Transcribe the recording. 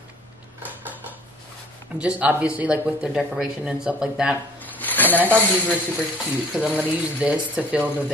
Just obviously like with their decoration and stuff like that. And then I thought these were super cute because I'm gonna use this to fill the